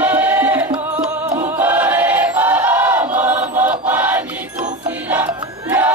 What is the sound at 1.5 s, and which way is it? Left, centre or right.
Choir, centre.